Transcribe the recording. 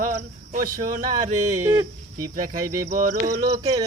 ও সোনা রে, পিঁপড়া খাইবে বড় লোকের।